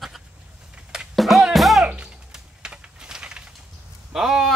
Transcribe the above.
Howdy ho!